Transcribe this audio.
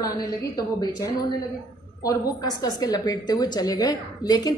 आने लगी तो वो बेचैन होने लगे और वो कस कस के लपेटते हुए चले गए, लेकिन।